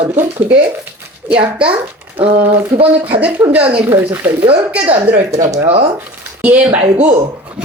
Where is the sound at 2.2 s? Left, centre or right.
Right.